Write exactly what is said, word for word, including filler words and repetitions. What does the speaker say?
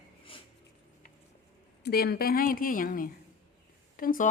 เด่นไปให้ที่หยังเนี่ย ทั้งสอง